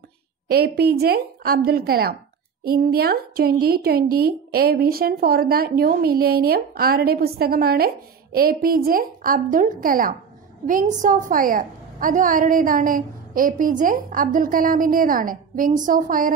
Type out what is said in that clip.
APJ Abdul Kalam. India 2020 a vision for the new millennium ആരുടെ പുസ്തകമാണ്? APJ Abdul Kalam. Wings of Fire അത് ആരുടേതാണ്? APJ Abdul കലാമിന്റേതാണ്. Wings of fire.